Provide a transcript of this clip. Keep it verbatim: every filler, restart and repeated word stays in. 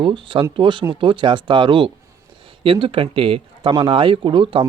సంతోషముతో చేస్తారు. ఎందుకంటే తమ నాయకుడు తమ.